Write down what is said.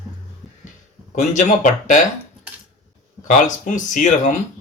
கொஞ்சமாக பட்டை, 1/4 ஸ்பூன் சீரகம்.